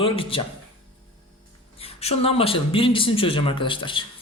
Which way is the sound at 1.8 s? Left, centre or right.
Centre.